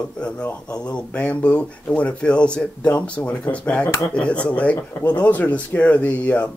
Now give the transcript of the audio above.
a little bamboo, and when it fills, it dumps, and when it comes back, it hits the lake. Well, those are to scare the